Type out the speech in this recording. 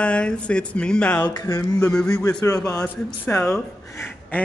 Guys, it's me, Malcolm, the movie Wizard of Oz himself.